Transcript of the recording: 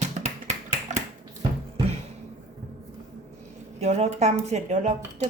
เดี๋ยวเราตำเสร็จเดี๋ยวเราจะ